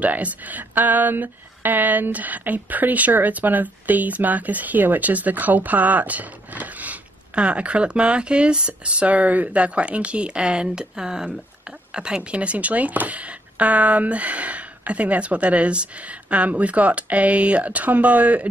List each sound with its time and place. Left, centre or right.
0.0 s speech: right